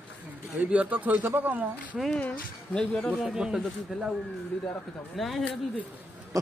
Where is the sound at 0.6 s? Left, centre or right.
Centre.